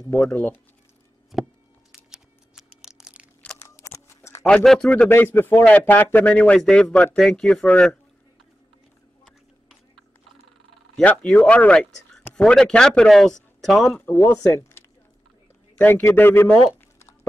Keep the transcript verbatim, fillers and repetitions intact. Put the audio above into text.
Bordeleau. I'll go through the base before I pack them anyways, Dave, but thank you for... Yep, you are right. For the Capitals, Tom Wilson. Thank you, Davey Mo.